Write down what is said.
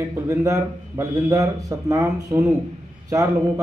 कुलविंदर, बलविंदर, सतनाम, सोनू, 4 लोगों का।